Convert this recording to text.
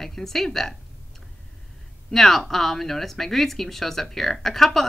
I can save that. Now, notice my grade scheme shows up here. A couple